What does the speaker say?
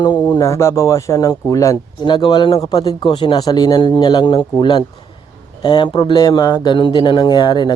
Nung una, babawas siya ng coolant. Ginagawa lang ng kapatid ko, sinasalinan niya lang ng coolant. Eh, ang problema, ganun din ang nangyayari.